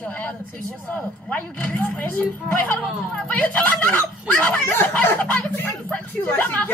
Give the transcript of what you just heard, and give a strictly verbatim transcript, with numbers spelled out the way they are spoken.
Your attitude. What's up? Why you getting up? And she, wait, hold on. Wait, you chill out. No, no. Wait, wait, wait. It's a prank, it's a prank, it's a prank, it's a prank. She like she.